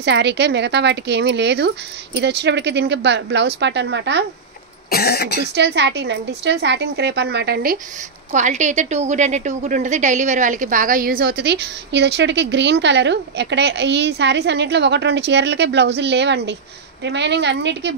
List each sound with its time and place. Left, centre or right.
0.0 s a woman's voice: right
4.8 s cough: left
5.5 s a woman's voice: right